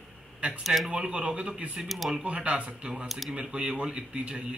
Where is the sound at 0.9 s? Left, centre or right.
Right.